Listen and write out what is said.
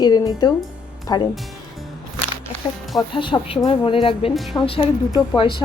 কেড়ে নিতেও পারেন। একটা কথা সবসময় মনে রাখবেন, সংসারে দুটো পয়সা।